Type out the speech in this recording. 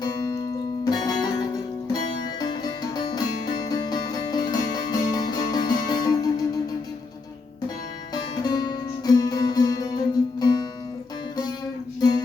(no speech)